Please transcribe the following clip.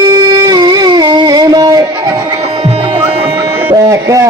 माय. एका।